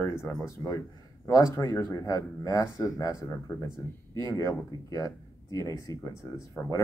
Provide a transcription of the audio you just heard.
Areas that I'm most familiar. In the last 20 years, we've had massive, massive improvements in being able to get DNA sequences from whatever.